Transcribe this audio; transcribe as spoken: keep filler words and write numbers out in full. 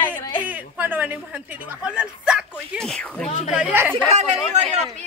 Y, y cuando venimos en Tili, iba con el saco. Y Jessica, le digo yo.